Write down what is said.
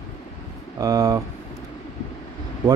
What